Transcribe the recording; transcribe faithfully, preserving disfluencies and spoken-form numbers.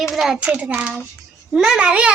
வச்சிட்டு இருக்காங்க. இன்னும் நிறைய.